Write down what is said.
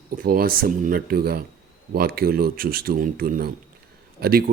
ఉపవాసం ఉన్నట్టుగా వాక్యంలో చూస్తూ ఉంటున్నాం. అది.